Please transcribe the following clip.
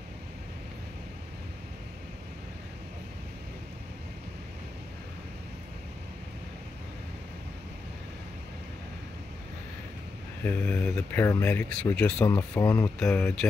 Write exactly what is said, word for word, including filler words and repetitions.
Uh, the paramedics were just on the phone with the